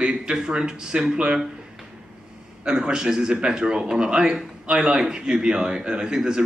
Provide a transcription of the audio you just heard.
Different, simpler, and the question is, is it better or not? I like UBI, and I think there's a